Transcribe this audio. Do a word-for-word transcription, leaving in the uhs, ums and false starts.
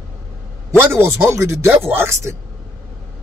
When he was hungry, the devil asked him.